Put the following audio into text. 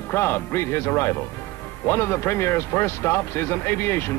Crowd greet his arrival. One of the Premier's first stops is an aviation